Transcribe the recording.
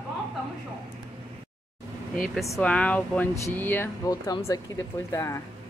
Bom? Tamo junto. E aí, pessoal, bom dia. Voltamos aqui depois da